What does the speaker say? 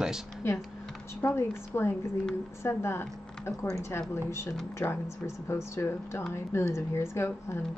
Yes. Should probably explain, because you said that according to evolution, dragons were supposed to have died millions of years ago, and